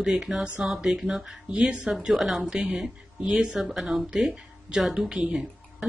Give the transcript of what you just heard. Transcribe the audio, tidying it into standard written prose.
देखना, सांप देखना, ये सब जो अलामतें हैं ये सब अलामतें जादू की हैं।